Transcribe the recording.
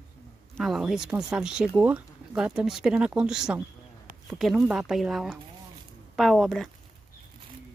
Olha lá, o responsável chegou. Agora estamos esperando a condução. Porque não dá pra ir lá, ó. Pra obra.